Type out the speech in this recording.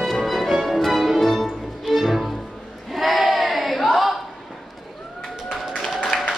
Hej, hop!